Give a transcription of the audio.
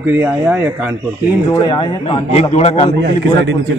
के लिए आया या कानपुर के? 3 जोड़े आए हैं। एक जोड़ा कानपुर के लिए।